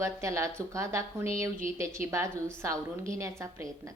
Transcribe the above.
त्याला चुका दाखवण्याऐवजी त्याची बाजू सावरून घेण्याचा प्रयत्न.